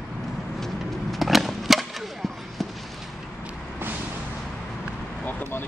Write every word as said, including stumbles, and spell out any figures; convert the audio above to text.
Off the money.